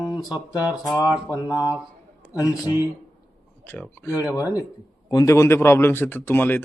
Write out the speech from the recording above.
70, 60, 50, 80 एवढ्या बरं निघते. कोणते कोणते प्रॉब्लेम्स येतात तुम्हाला इथं?